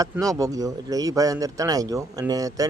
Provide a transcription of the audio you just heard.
હાથ ન ભોગ્યો એટલે એ ભાઈ અંદર તણાઈ ગયો અને.